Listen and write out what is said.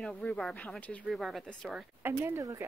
Rhubarb, how much is rhubarb at the store? And then to look at